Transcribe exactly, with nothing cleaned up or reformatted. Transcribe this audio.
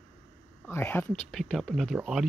I haven't picked up another audio.